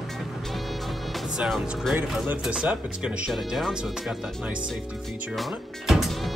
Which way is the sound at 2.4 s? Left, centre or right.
Centre.